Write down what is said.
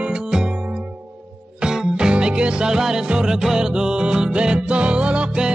Hay que salvar esos recuerdos de todo lo que